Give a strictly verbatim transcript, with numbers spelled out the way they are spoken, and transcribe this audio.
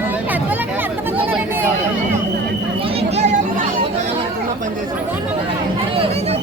పెద్దోళ్ళు ఎంతమంది ఉన్నారండి? పనిచేసాం.